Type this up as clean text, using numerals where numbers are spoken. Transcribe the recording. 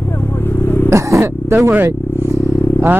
Don't worry.